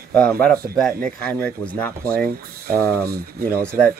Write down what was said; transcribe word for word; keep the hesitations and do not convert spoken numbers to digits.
Um, right off the bat, Nick Heinrich was not playing, um, you know, so that